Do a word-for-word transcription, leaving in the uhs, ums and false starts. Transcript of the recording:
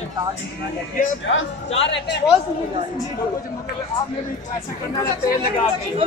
चार रहते हैं। कुछ मतलब आपने भी ऐसा करना है, तेल लगा के।